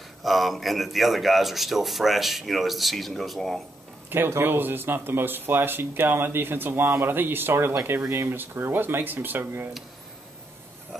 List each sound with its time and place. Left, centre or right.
0.2 s speech: centre
4.1 s speech: right